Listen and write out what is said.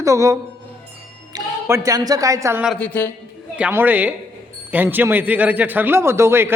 दोघं, पण त्यांचं काय चालणार तिथे? त्यामुळे यांची मैत्री करायचे ठरलं. मग दोघं एकत्र.